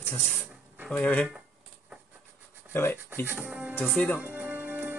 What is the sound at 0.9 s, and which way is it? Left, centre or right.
Speech, left.